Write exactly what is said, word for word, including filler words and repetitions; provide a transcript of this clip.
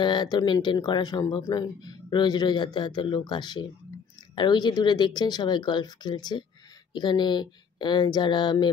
এত মেনটেন করা সম্ভব নয়, রোজ রোজ এত এত লোক আসে। আর ওই যে দূরে দেখছেন সবাই গলফ খেলছে। এখানে যারা।